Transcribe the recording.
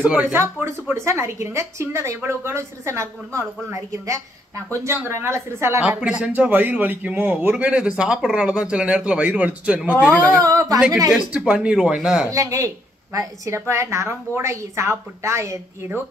பொடுசா பொடுசு பொடுசா நறுக்கிறீங்க. சின்னதை எவ்வளவுக்கு எவ்வளவு சிறுசா நறுக்க முடியுமோ அவ்வளவுக்கு எவ்வளவு நறுக்கிறீங்க. நான் கொஞ்சங்கிறனால சிறுசாலாம் அப்படி செஞ்சா வயிறு வலிக்குமோ? ஒருவேளை இது சாப்பிடுறதுனாலதான் சில நேரத்துல வயிறு வலிச்சுச்சோ என்னமோ தெரியல. இன்னைக்கு டெஸ்ட் பண்ணிடுவோம். என்ன இல்லைங்க, சிலப்ப நரம்போட சாப்பிட்டா ஏதோ.